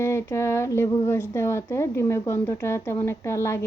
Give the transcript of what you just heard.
এটা লেবুর রস দেওয়াতে ডিমের গন্ধটা তেমন একটা লাগে।